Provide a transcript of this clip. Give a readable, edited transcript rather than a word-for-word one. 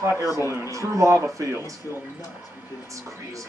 Hot air balloon through lava fields. You feel nuts because That's crazy.